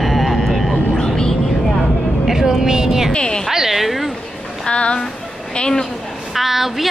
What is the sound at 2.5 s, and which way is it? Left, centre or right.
Speech, centre.